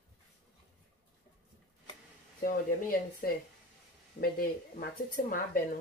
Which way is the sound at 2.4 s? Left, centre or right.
Left.